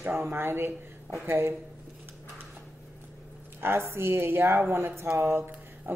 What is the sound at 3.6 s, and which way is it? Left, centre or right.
A woman's voice, right.